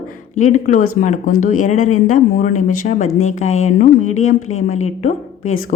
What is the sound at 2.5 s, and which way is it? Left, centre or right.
Speech, left.